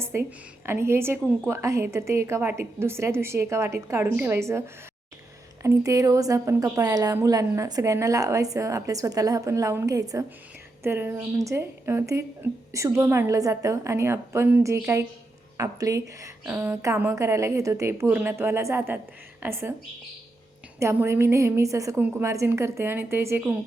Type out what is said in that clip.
असते. आणि हे जे कुंकू आहे तर ते एका वाटीत, दुसऱ्या दिवशी एका वाटीत काढून ठेवायचं आणि ते रोज आपण कपाळाला, मुलांना, सगळ्यांना लावायचं, आपल्या स्वतःला आपण लावून घ्यायचं. तर म्हणजे ते शुभ मानलं जातं आणि आपण जे काही आपली कामं करायला घेतो ते पूर्णत्वाला जातात असं. त्यामुळे मी नेहमीच असं कुंकुमार्चन करते आणि ते जे कुंकू.